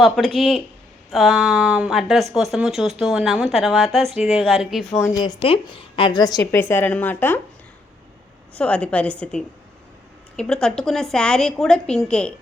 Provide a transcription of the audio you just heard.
అప్పటికి అడ్రస్ కోసము చూస్తూ ఉన్నాము. తర్వాత శ్రీదేవి గారికి ఫోన్ చేస్తే అడ్రస్ చెప్పేశారనమాట. సో అది పరిస్థితి. ఇప్పుడు కట్టుకున్న శారీ కూడా పింకే.